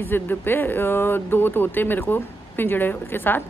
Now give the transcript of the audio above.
ज़िद पे दो तोते मेरे को पिंजड़े के साथ।